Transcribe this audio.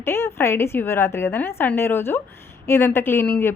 అంటే ఫ్రైడే శివరాత్రి కదా, సండే రోజు ఇదంతా క్లీనింగ్.